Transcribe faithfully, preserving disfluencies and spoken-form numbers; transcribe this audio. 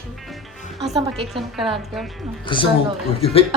Hasan, bak ekranım karardı, gördün mü? Böyle Kızım o oluyor. Göbek.